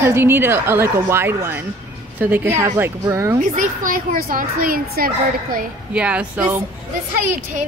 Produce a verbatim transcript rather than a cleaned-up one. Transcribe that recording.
Because you need a, a like a wide one so they could Yeah. have like room. Because they fly horizontally instead of vertically. Yeah, so this, this is how you tame.